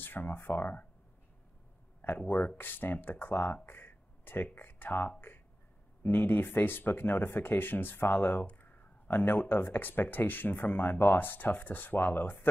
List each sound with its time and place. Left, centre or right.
0.0 s speech: left
2.0 s speech: left
3.6 s a sound: left
6.0 s speech: left